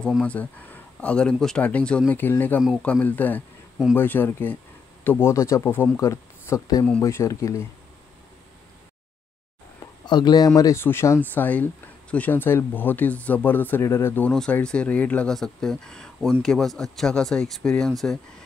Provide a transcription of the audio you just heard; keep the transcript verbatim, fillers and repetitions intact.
Performance है। अगर इनको स्टार्टिंग से उनमें खेलने का मौका मिलता है मुंबई शहर के, तो बहुत अच्छा परफॉर्म कर सकते हैं मुंबई शहर के लिए। अगले हमारे सुशांत साहिल। सुशांत साहिल बहुत ही ज़बरदस्त रेडर है, दोनों साइड से रेड लगा सकते हैं, उनके पास अच्छा खासा एक्सपीरियंस है।